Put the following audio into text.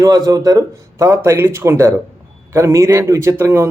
శ్రీనివాస్ అవుతారు, తర్వాత తగిలించుకుంటారు. కానీ మీరేంటి విచిత్రంగా ఉంది.